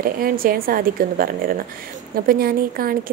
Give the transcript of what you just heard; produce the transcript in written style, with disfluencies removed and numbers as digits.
Earn ചെയ്യാൻ സാധിക്കുമെന്ന് പറഞ്ഞിരുന്നു. അപ്പോൾ ഞാൻ ഈ കാണിക്കുന്ന.